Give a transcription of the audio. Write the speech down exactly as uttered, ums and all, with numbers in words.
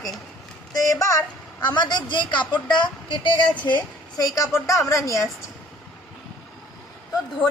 তো এবার আমাদের যে কাপড়টা কেটে গেছে সেই কাপড়টা আমরা নিয়ে আসছি। তো ধরে।